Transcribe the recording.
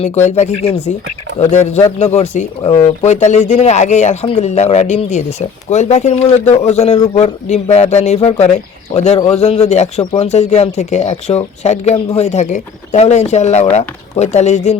আমি কোয়েল পাখি কিনছি, ওদের যত্ন করছি, 45 দিনের আগেই আলহামদুলিল্লাহ ওরা ডিম দিয়ে দিছে। কোয়েল পাখির মূলত ওজনের উপর ডিম পাড়াটা নির্ভর করে। ওদের ওজন যদি 150 গ্রাম থেকে 160 গ্রাম হয়ে থাকে তাহলে ইনশাআল্লাহ ওরা 45 দিন।